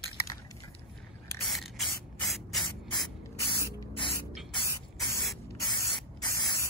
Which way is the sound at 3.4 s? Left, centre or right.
Centre.